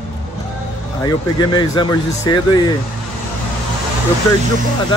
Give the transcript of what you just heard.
Aí eu peguei meu exame hoje cedo e eu perdi o paladar.